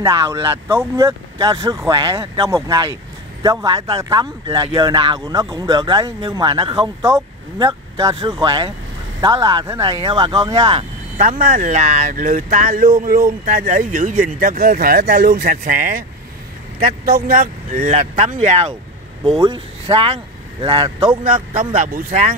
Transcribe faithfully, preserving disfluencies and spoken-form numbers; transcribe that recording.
Nào là tốt nhất cho sức khỏe trong một ngày, chứ không phải ta tắm là giờ nào của nó cũng được đấy, nhưng mà nó không tốt nhất cho sức khỏe. Đó là thế này nha bà con nha. Tắm là người ta luôn luôn ta để giữ gìn cho cơ thể ta luôn sạch sẽ. Cách tốt nhất là tắm vào buổi sáng là tốt nhất, tắm vào buổi sáng.